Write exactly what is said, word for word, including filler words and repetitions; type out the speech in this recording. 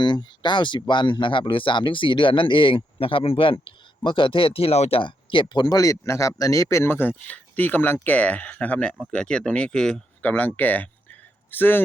เก้าสิบ วันนะครับ หรือ สามถึงสี่ เดือนนั่นเองนะครับเพื่อนๆมะเขือเทศที่เราจะเก็บผลผลิตนะครับ อันนี้เป็นมะเขือที่กำลังแก่นะครับเนี่ยมะเขือเทศตรงนี้คือกำลังแก่ ซึ่ง